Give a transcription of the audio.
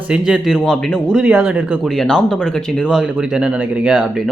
செஞ்சே தீர்வோம் அப்படின்னு உறுதியாக நிற்கக்கூடிய நாம் தமிழர் கட்சி நிர்வாகிகள் குறித்து என்ன நினைக்கிறீங்க அப்படின்னு.